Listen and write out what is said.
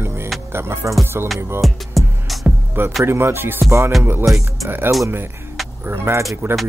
Enemy that my friend was telling me about. But pretty much you spawn in with like an element or magic, whatever.